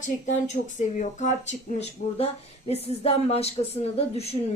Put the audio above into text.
Gerçekten çok seviyor. Kalp çıkmış burada ve sizden başkasını da düşünmüyor.